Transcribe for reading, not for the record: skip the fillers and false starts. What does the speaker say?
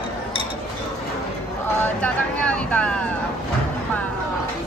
짜장면이다. 볶음밥.